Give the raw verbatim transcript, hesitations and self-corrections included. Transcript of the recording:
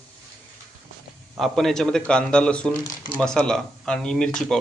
आपण याच्यामध्ये कांदा, लसूण मसाला आणि मिरची पावडर.